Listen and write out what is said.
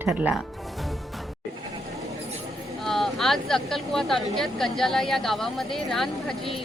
ठरला. आज अक्कलकुवा तालुक्यात कंजाला या गावामध्ये रानभाजी.